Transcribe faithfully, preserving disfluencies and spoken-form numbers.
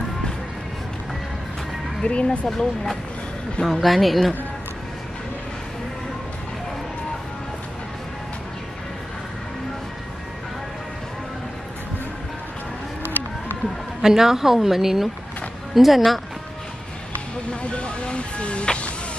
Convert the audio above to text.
Green na sa lumot. Mao gani no. Anahaw man nino. Unsa na? Wag na idea lang fish.